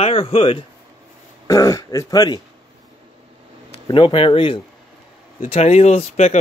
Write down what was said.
Entire hood is putty for no apparent reason. The tiny little speck.